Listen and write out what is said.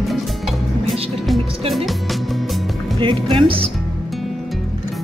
Mash करके mix कर दें। Bread crumbs.